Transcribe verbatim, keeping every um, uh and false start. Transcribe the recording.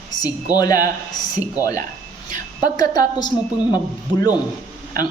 Sigola, Sigola. Pagkatapos mo pong mabulong ang